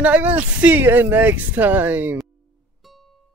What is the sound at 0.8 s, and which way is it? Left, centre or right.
Speech, right.